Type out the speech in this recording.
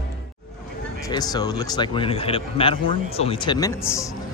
Okay, so it looks like we're gonna hit up Matterhorn. It's only 10 minutes.